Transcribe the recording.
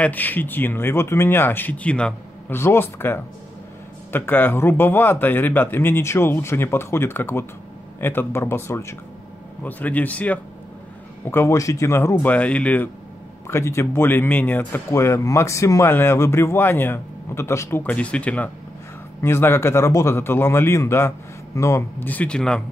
Щетину. И вот у меня щетина жесткая, такая грубоватая, ребят, и мне ничего лучше не подходит, как вот этот барбасольчик. Вот среди всех, у кого щетина грубая или хотите более-менее такое максимальное выбривание, вот эта штука действительно, не знаю, как это работает, это ланолин, да, но действительно.